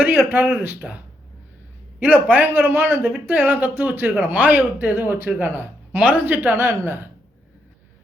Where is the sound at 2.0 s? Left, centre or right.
Right.